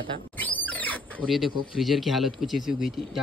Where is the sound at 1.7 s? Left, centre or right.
Centre.